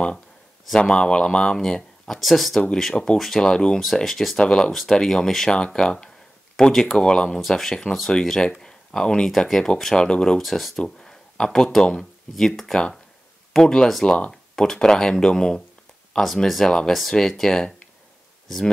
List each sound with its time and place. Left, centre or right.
0.7 s speech: centre
3.4 s speech: centre
3.8 s speech: centre
4.4 s speech: centre
7.2 s speech: centre
10.4 s speech: centre
10.8 s speech: centre